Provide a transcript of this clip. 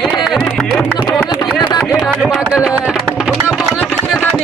உன்னை போல பிகரை தாண்டி நானும் பார்க்கல, உன்னை போல பிகரை தாண்டி.